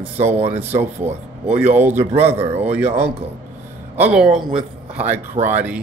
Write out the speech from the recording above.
And so on and so forth, or your older brother, or your uncle, along with Hai Karate.